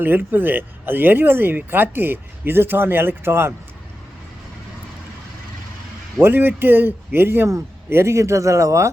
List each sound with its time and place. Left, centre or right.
0.0 s speech: right
6.1 s a man's voice: right